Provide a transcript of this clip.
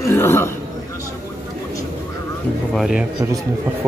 Бавария, резной фарфор.